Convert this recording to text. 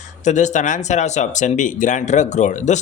તો દોસ્તો, આન્સર આવશે option B, Grand Trunk Road. દોસ્તો.